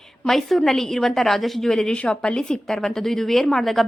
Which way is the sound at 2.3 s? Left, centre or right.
Left.